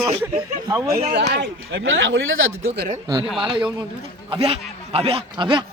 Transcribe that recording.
मी आंघोळीला जात होतो करत आणि मला येऊन म्हणतो, अभ्या, अभ्या, अभ्या.